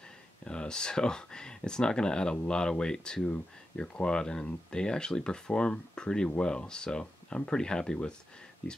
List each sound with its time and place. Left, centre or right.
0.5 s speech: left